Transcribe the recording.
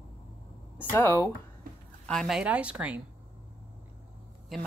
So I made ice cream. In